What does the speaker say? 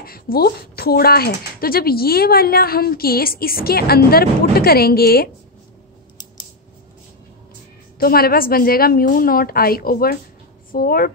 वो थोड़ा है। तो जब ये वाला हम केस इसके अंदर पुट करेंगे तो हमारे पास बन जाएगा mu naught I over 4।